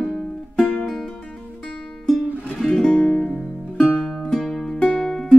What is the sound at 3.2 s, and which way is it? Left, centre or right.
Music, left.